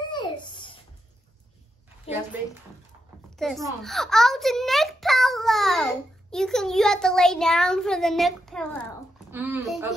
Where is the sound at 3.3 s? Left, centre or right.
Centre.